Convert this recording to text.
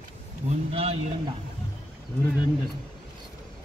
ஒன்றா இரண்டா? ஒரு ரன்கள்.